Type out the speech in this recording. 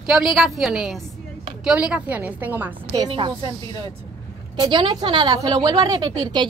¿Qué obligaciones? ¿Qué obligaciones tengo más que esta? No tiene ningún sentido esto. Que yo no he hecho nada, se lo vuelvo a repetir, que